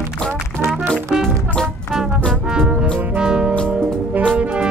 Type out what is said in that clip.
(no speech)